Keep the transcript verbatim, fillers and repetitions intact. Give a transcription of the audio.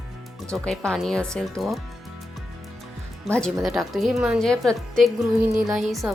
जो काही पाणी असेल तो भाजीमध्ये टाकतो. ही म्हणजे प्रत्येक गृहिणीला ही सवय.